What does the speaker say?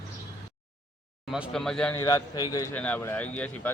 મસ્ત મજાની રાત થઈ ગઈ છે ને આપણે આવી ગયા છીએ.